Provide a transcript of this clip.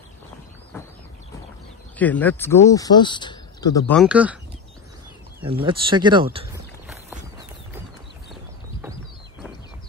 Okay, let's go first to the bunker and let's check it out.